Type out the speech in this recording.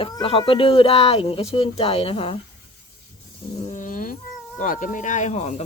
แล้วเขาก็ดื้อได้อย่างนี้ก็ชื่นใจนะคะ กอดก็ไม่ได้หอมก็